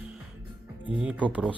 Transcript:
I po prostu.